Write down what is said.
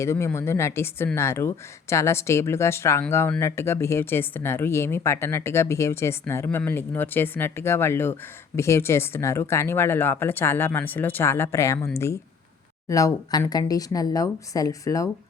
మీ ముందు నటిస్తున్నారు. చాలా స్టేబుల్గా, స్ట్రాంగ్గా ఉన్నట్టుగా బిహేవ్ చేస్తున్నారు. ఏమీ పట్టనట్టుగా బిహేవ్ చేస్తున్నారు. మిమ్మల్ని ఇగ్నోర్ చేసినట్టుగా వాళ్ళు బిహేవ్ చేస్తున్నారు. కానీ వాళ్ళ లోపల చాలా, మనసులో చాలా ప్రేమ ఉంది. Love, unconditional love, self love.